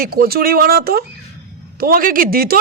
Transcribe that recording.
কচুরি বানাতো, তোমাকে কি দিত?